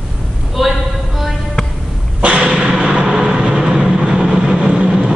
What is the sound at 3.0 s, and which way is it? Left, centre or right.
Vehicle, centre.